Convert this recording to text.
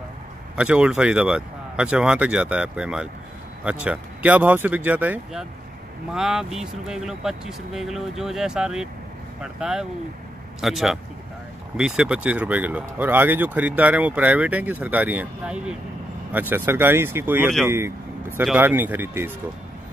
अच्छा, ओल्ड फरीदाबाद। हाँ। अच्छा, वहाँ तक जाता है आपका ये माल। अच्छा, क्या भाव से बिक जाता है? वहाँ 20 रुपए किलो, 25 रुपए किलो, जो जैसा रेट पड़ता है वो। अच्छा, 20 से 25 रुपए किलो। और आगे जो खरीदार हैं वो प्राइवेट हैं कि सरकारी हैं? प्राइवेट। अच्छा, सरकारी इसकी कोई अभी सरकार नहीं खरीदती इसको।